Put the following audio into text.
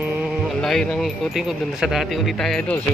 Ang layo ng ikutin ko, doon sa dati ulit tayo, idol. So,